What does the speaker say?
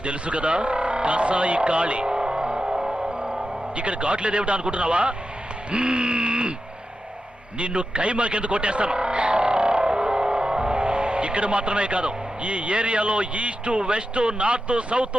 తెలుసు కదా, కసాయి కాళి. ఇక్కడ ఘాట్లేదేమిటా అనుకుంటున్నావా? నిన్ను కైమా కింద కొట్టేస్తాను. ఇక్కడ మాత్రమే కాదు, ఈ ఏరియాలో east, west, north, south.